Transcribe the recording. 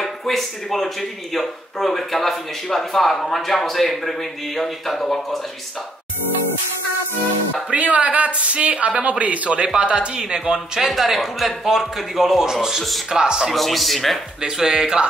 Queste tipologie di video proprio perché alla fine ci va di farlo, mangiamo sempre, quindi ogni tanto qualcosa ci sta. Prima, ragazzi, abbiamo preso le patatine con cheddar e pulled pork di Colossus, classico, famosissime. Le sue classiche.